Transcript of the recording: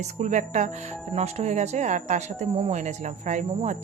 School ব্যাগটা নষ্ট হয়ে গেছে, আর তার সাথে মোমো এনেছিলাম, ফ্রাই মোমো আর।